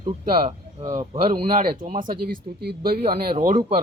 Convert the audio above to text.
તૂટતા ભર ઉનાળે ચોમાસા જેવી સ્થિતિ ઉદ્ભવી અને રોડ ઉપર.